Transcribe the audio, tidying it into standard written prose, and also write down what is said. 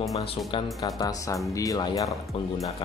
Memasukkan kata sandi layar menggunakan.